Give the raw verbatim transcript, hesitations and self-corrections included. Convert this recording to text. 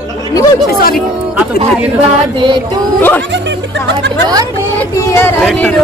Sorry. Happy birthday to you. Happy birthday dear.